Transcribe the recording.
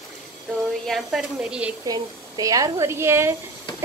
तो यहाँ पर मेरी एक फ्रेंड तैयार हो रही है।